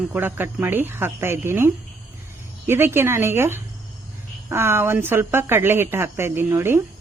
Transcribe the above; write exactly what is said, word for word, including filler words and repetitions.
ಕೂಡ ಕಟ್ ಮಾಡಿ ಹಾಕ್ತಾ ಇದ್ದೀನಿ. ಇದಕ್ಕೆ ನಾನೀಗ ಒಂದು ಸ್ವಲ್ಪ ಕಡಲೆ ಹಿಟ್ಟು ಹಾಕ್ತಾ ಇದ್ದೀನಿ ನೋಡಿ.